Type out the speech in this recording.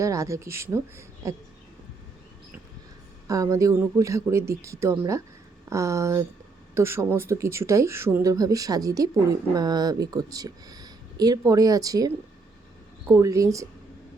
রাধাকৃষ্ণ এক, আর আমাদের অনুকূল ঠাকুরের দীক্ষিত আমরা। তো সমস্ত কিছুটাই সুন্দরভাবে সাজিয়ে দিয়ে করছে। এরপরে আছে কোল্ড ড্রিঙ্কস।